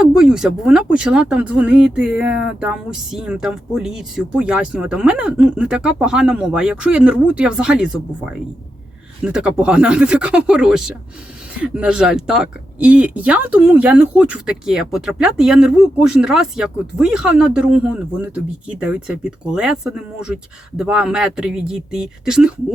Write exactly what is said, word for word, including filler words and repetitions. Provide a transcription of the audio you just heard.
Боюся, бо вона почала там дзвонити там усім, там в поліцію, пояснювати. У мене, ну, не така погана мова. А якщо я нервую, то я взагалі забуваю її. Не така погана, не така хороша. На жаль, так. І я тому я не хочу в таке потрапляти. Я нервую кожен раз, як от виїхав на дорогу, вони тобі кидаються під колеса, не можуть два метри відійти. Ти ж не